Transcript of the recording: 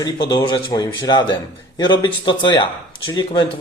Podążać moim śladem i robić to, co ja, czyli komentować.